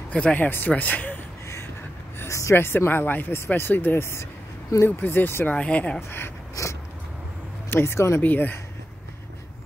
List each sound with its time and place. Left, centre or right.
0.1 s speech: centre
2.1 s a sound: left
2.5 s speech: left
4.8 s speech: left
5.9 s speech: left
6.5 s a sound: left
7.7 s speech: left
8.2 s speech: left